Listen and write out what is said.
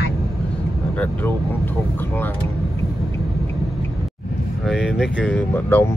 Red Roof ធំខ្លាំងហើយនេះគឺម្ដុំ។